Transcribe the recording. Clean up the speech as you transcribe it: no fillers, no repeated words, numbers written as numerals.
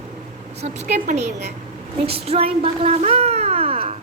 Subscribe பண்ணிடுங்க. Next drawing பார்க்கலாமா?